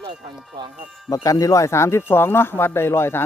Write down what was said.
132ครับ ประกันที่132เนาะวัดได้